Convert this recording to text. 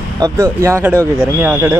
अब तो यहाँ खड़े होके करेंगे, यहाँ खड़े।